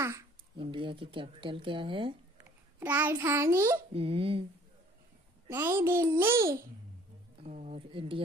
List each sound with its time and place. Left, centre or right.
0.6 s speech: right
2.3 s a child's voice: centre
3.9 s speech: right
5.5 s a child's voice: centre
7.4 s speech: right